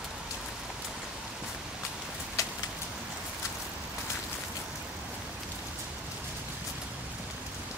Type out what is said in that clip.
(no speech)